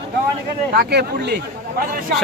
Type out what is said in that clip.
टाके पुढली.